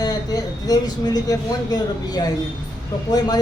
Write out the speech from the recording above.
23 મિનિટે ફોન કર્યો હતો પીઆઈને, તો કોઈ મારી.